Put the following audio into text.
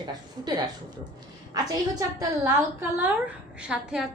ফুটে না সুন্দর। আচ্ছা, এই হচ্ছে একটা লাল কালার, সাথে।